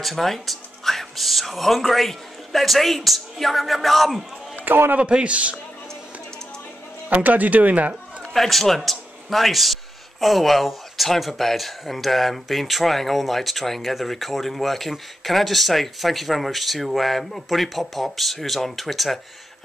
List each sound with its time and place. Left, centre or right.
0.0 s speech: centre
4.6 s a man's voice: right
4.9 s speech: right
7.1 s speech: right
8.3 s a man's voice: centre